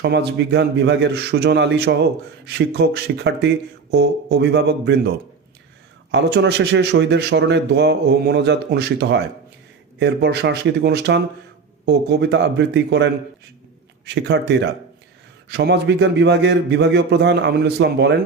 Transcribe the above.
সমাজবিজ্ঞান বিভাগের সুজন আলী সহ শিক্ষক, শিক্ষার্থী ও অভিভাবকবৃন্দ। আলোচনা শেষে শহীদের স্মরণে দোয়া ও মোনাজাত অনুষ্ঠিত হয়। এরপর সাংস্কৃতিক অনুষ্ঠান ও কবিতা আবৃত্তি করেন শিক্ষার্থীরা। সমাজবিজ্ঞান বিভাগের বিভাগীয় প্রধান আমিনুল ইসলাম বলেন,